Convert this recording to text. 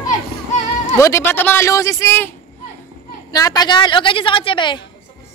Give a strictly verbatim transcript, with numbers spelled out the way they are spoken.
Buti pa ito mga lusis eh. Natagal. O, ganyan sa kotse, be.